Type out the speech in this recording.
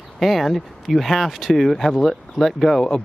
And you have to have let go of